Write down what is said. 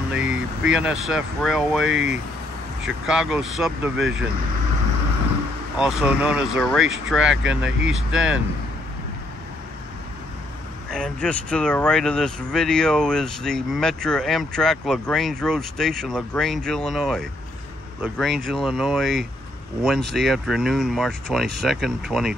The BNSF Railway Chicago Subdivision, also known as the racetrack in the East End. And just to the right of this video is the Metra Amtrak LaGrange Road Station, LaGrange, Illinois. LaGrange, Illinois, Wednesday afternoon, March 22nd, 2020.